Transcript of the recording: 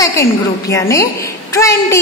Second group यानी 20।